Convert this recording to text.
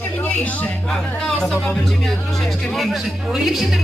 Mniejsze. Ta osoba będzie miała troszeczkę większe. I niech się ten